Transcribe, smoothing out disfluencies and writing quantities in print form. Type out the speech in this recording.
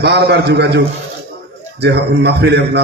বারবার যোগাযোগ যে মাহফিলে।